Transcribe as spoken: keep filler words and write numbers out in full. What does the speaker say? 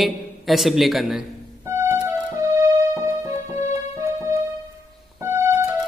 ऐसे प्ले करना है।